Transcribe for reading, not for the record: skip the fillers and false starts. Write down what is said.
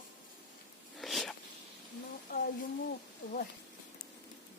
Ну, а йому.